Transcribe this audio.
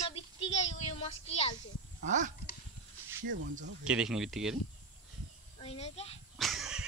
बित्तिकै उयो मस्किहाल्छु। के भन्छ हौ? के देख्ने बित्तिकै अरे? होइन क्या।